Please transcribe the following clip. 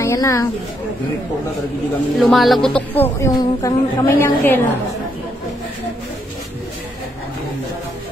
Ayan na. Lumalagutok po yung kamay ni Uncle.